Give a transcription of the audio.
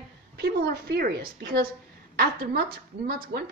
People were furious because after months went